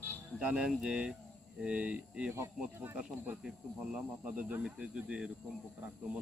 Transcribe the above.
জানেন যে এই হকমত পোকা সম্পর্কে একটু বললাম। আপনাদের জমিতে যদি এরকম পোকার আক্রমণ।